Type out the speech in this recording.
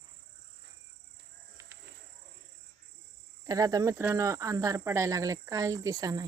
तर आता मित्रांनो, अंधार पडायला लागले, काहीच दिसा नाही.